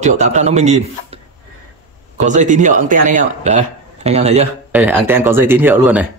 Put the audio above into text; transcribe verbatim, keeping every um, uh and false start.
Triệu tám trăm năm mươi nghìn. Có dây tín hiệu anten anh em ạ. Đây, anh em thấy chưa? Đây, anten có dây tín hiệu luôn này.